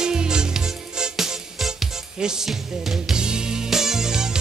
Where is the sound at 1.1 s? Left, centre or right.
Centre.